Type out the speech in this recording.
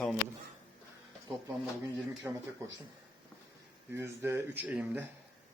Tamamladım. Toplamda bugün 20 kilometre koştum. %3 eğimde.